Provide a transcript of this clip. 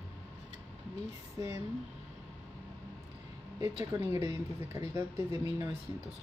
Dicen, hecha con ingredientes de calidad desde 1900.